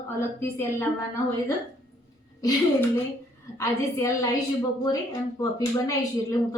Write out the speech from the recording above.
અલગથી સેલ લાવવાના હોય છે, એટલે આજે સેલ લાવીશું બપોરે અને કોફી બનાવીશું. એટલે હું.